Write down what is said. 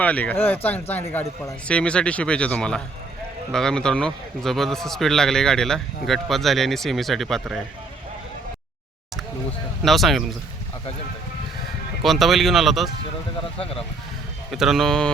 पळाली का? होय, चांगली चांगली गाडी पळाली. सेमीसाठी शुभेच्छा तुम्हाला. बघा मित्रांनो, जबरदस्त स्पीड लागले गाडीला, गटपात झाली आणि सेमीसाठी पात्र आहे. नमस्कार. नाव सांगा तुमचं. कोणता बैल घेऊन आला होता? मित्रांनो.